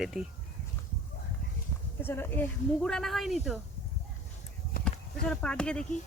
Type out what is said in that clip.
দিই। তো চলো, মুগুর আনা হয়নি তো, তো চলো পা দিয়ে দেখি।